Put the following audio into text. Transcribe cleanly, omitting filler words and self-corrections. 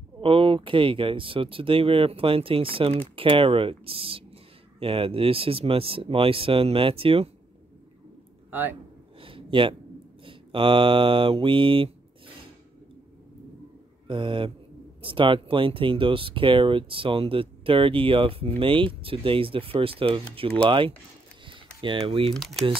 Okay guys, so today we are planting some carrots. Yeah, this is my son Matthew. Hi. Yeah. We start planting those carrots on the 30th of May. Today is the 1st of July. Yeah, we just